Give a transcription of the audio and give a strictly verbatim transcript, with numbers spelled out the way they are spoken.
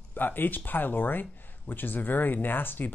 Uh, H. pylori, which is a very nasty